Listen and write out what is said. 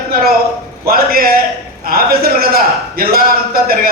వాళ్ళకి ఆఫీసర్లు కదా, జిల్లా అంతా తిరగాలి.